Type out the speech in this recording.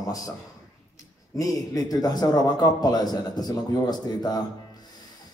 Niin, liittyy tähän seuraavaan kappaleeseen, että silloin kun julkaistiin tämä